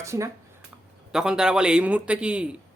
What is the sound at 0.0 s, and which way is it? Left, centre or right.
A man's voice, centre.